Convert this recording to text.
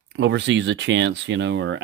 Overseas a chance, you know, or